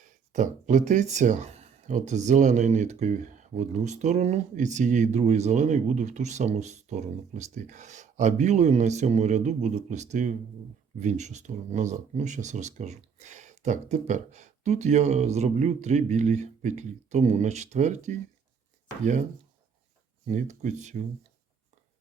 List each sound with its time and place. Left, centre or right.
0.3 s speech: right
20.2 s speech: right